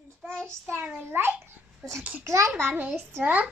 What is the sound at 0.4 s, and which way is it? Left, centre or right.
A child's voice, right.